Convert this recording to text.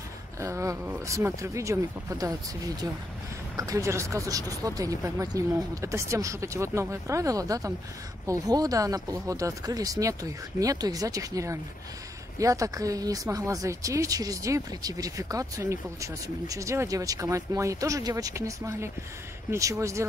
Смотрю видео, мне попадаются видео, как люди рассказывают, что слоты они поймать не могут. Это с тем, что вот эти вот новые правила, да, там полгода, на полгода открылись, нету их, взять их нереально. Я так и не смогла зайти, через Дию пройти верификацию, не получилось у меня ничего сделать. Девочка, мои тоже девочки не смогли ничего сделать.